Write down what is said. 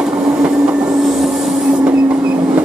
(no speech)